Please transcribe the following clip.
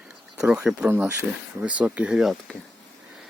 Трохи про наші високі грядки.